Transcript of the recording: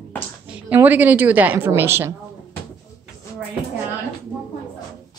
And what are you going to do with that information? Write it down.